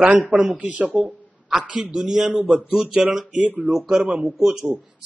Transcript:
Franc પણ મૂકી શકો. આખી દુનિયાનું બધું ચલણ એક લોકરમાં મૂકો છો.